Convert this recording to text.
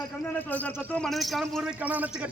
கண்ணன தத்துவ மனைவிக்கான பூர்வீக்கான.